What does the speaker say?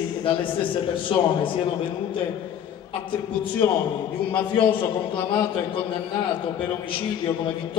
E dalle stesse persone siano venute attribuzioni di un mafioso conclamato e condannato per omicidio come Vittorio.